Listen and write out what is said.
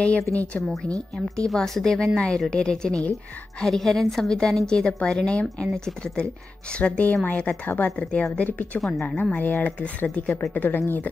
അഭിനയിച്ച മോഹിനി MT Vasudevan നായരുടെ രചനയിൽ ഹരിഹരൻ സംവിധാനം ചെയ്ത പരിണയം എന്ന ചിത്രത്തിൽ ശ്രദ്ധേയമായ കഥാപാത്രത്തെ അവതരിപ്പിച്ചുകൊണ്ടാണ് മലയാളത്തിൽ ശ്രദ്ധിക്കപ്പെട്ടു തുടങ്ങിയത്.